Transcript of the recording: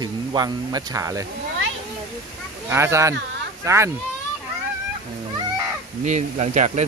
ถึงวังมัจฉาเลย อาซันซัน นี่หลังจากเล่น